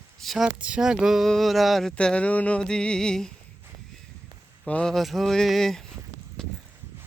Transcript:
সাত সাগর আর 13 নদী পার হয়ে।